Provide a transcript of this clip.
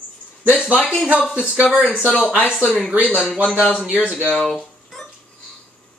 This Viking helped discover and settle Iceland and Greenland 1,000 years ago.